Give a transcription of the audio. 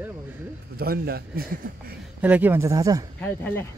झन्डा। यसलाई के भन्छ थाहा छ?